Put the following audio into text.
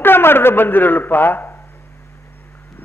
ಊಟ ಮಾಡದೆ ಬಂದಿರಲ್ಲಪ್ಪ.